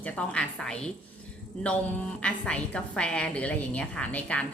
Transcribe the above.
จะต้องอาศัย นมอาศัยกาแฟหรืออะไรอย่างเงี้ยค่ะ ในการ